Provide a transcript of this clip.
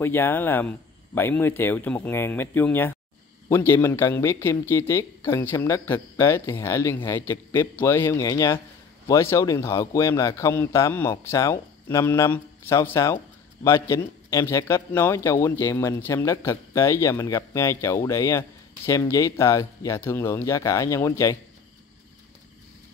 Với giá là 70 triệu cho 1.000 mét vuông nha. Quý anh chị mình cần biết thêm chi tiết, cần xem đất thực tế thì hãy liên hệ trực tiếp với Hiếu Nghĩa nha. Với số điện thoại của em là 0816 55 66 39. Em sẽ kết nối cho quý anh chị mình xem đất thực tế và mình gặp ngay chủ để xem giấy tờ và thương lượng giá cả nha quý anh chị.